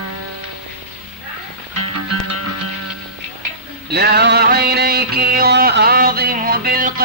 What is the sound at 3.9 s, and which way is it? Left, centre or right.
Music, right.